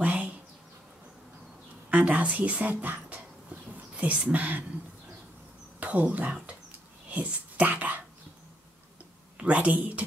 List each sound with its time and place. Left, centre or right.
0.0 s a sound: right
1.9 s a woman's voice: right
5.8 s speech: right
7.1 s whispering: right
9.4 s a woman's voice: centre